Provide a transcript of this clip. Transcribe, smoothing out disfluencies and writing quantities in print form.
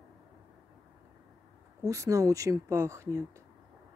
Вкусно очень пахнет.